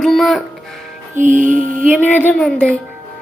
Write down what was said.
Olduğuna yemin edemem de.